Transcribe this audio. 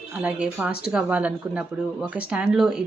అలాగే ఫాస్ట్గా అవ్వాలనుకున్నప్పుడు ఒక స్టాండ్లో.